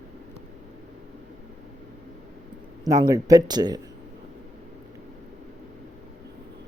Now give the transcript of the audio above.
நாங்கள் பெற்று.